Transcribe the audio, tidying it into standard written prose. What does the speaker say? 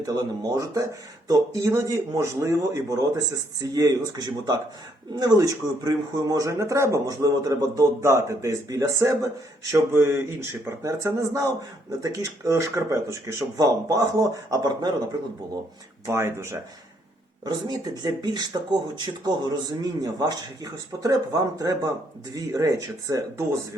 Але не можете, то іноді можливо і боротися з цією, ну, скажімо так, невеличкою примхою може і не треба, можливо, треба додати десь біля себе, щоб інший партнер це не знав, такі ж шкарпеточки, щоб вам пахло, а партнеру, наприклад, було байдуже. Розумієте, для більш такого чіткого розуміння ваших якихось потреб вам треба дві речі: це дозвіл.